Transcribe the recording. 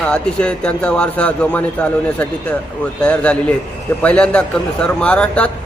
अतिशय त्यांचा वारसा जोमाने चालवण्यासाठी तयार झालेले आहेत. ते पहिल्यांदा कमी सर्व महाराष्ट्रात.